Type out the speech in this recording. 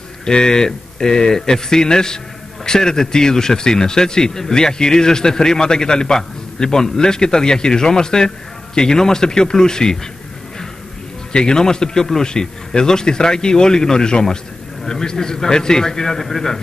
Ευθύνες, ξέρετε τι είδους ευθύνες, έτσι, διαχειρίζεστε χρήματα κτλ. Λοιπόν, λες και τα διαχειριζόμαστε και γινόμαστε πιο πλούσιοι. Και γινόμαστε πιο πλούσιοι. Εδώ στη Θράκη όλοι γνωριζόμαστε. Εμείς τι ζητάμε έτσι τώρα, κύριε Αντιπρύτανη;